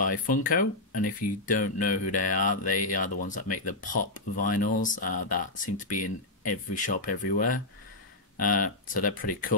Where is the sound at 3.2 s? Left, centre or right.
Left.